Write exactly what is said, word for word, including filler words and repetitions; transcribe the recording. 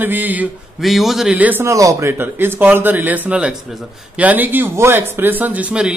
We we use relational operator is called the relational expression. यानी कि वो expression जिसमें।